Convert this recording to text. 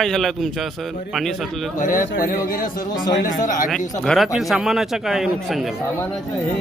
काय झालं तुमच्या सर? पाणी साचलं? परे वगैरे सर्व सडले सर 8 नाही, दिवसापासून. घरातील सामानाचं काय नुकसान झालं? सामानाचं हे.